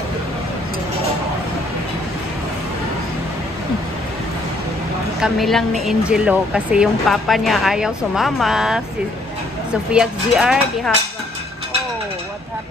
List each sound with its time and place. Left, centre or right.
5.2 s speech: centre
9.8 s speech: centre